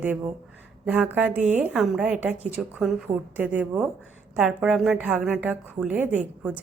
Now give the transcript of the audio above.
দেব। ঢাকা দিয়ে আমরা এটা কিছুক্ষণ ফুটতে দেব। তারপর আমরা ঢাকনাটা খুলে দেখব।